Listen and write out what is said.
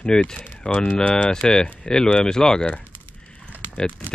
Nüüd on see ellujäämislaager, et.